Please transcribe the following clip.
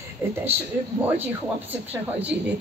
Też młodzi chłopcy przechodzili.